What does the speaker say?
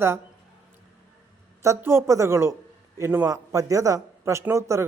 ತತ್ವಪದಗಳು ಎನ್ನುವ ಪದ್ಯದ ಪ್ರಶ್ನೋತ್ತರ.